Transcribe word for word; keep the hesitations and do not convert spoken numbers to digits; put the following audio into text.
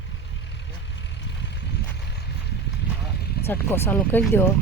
ઝટકો ચાલુ કરી દો.